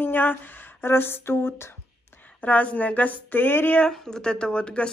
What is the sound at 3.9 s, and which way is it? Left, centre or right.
Speech, centre.